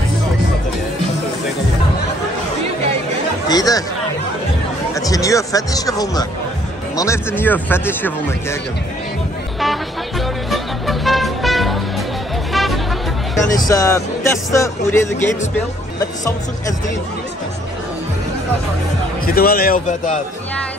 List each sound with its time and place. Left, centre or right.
3.4 s speech: centre
4.9 s music: centre
10.5 s music: centre
13.6 s music: centre
19.2 s speech: left